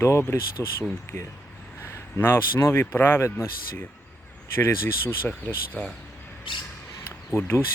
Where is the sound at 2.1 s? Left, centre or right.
Left.